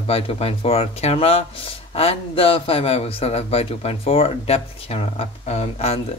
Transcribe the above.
F2.4 camera and the 5 megapixel f2.4 depth camera, and